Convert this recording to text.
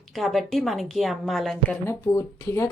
కాబట్టి మనకి అమ్మ అలంకరణ పూర్తిగా.